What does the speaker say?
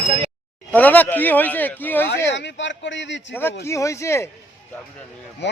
দাদা, কি হয়েছে? কি হয়েছে? আমি পার্ক করিয়ে দিচ্ছি। দাদা, কি হয়েছে?